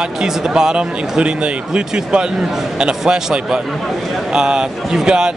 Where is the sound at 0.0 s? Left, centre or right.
Centre.